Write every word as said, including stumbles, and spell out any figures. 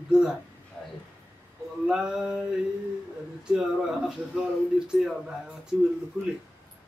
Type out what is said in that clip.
Godaa. Haye. Wallaahi adeegtii hore afeefeera u dhiibtay, aan dhahay waa tii welala kulley.